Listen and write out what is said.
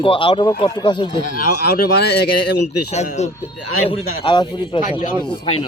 Out over কত কাছে দেখি। আউটে বারে 29 একদম 2.5 ফুটি টাকা। 2.5 ফুটি প্রায়। ফাইনাল।